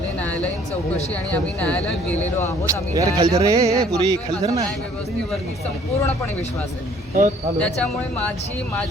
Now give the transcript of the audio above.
न्यायालयीन चौकशी आणि आम्ही न्यायालयात गेलेलो आहोत. आम्ही यार, खाली धर रे, पुरी, खाली धर ना. न्याय व्यवस्थेवरती संपूर्णपणे विश्वास आहे. त्याच्यामुळे माझी.